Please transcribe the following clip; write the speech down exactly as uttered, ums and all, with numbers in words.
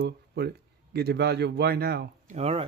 For get the value of y now. All right.